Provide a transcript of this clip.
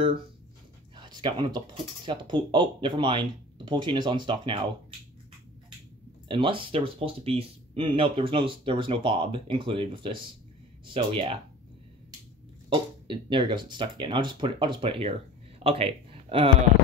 It's got one of the, it's got the pull, oh, never mind. The pull chain is unstuck now. Unless there was supposed to be, nope, there was no fob included with this. So yeah. Oh, there it goes, it's stuck again. I'll just put it here. Okay.